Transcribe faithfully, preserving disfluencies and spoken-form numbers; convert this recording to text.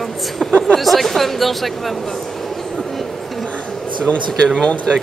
De chaque femme dans chaque femme, quoi. Selon ce qu'elle montre et à